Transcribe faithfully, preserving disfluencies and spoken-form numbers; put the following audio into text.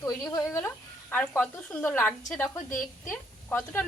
তৈরি হয়ে গেল। আর কত সুন্দর লাগছে দেখো দেখতে, কতটা।